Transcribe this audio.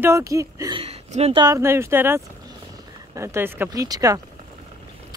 Widoki cmentarne już teraz. To jest kapliczka.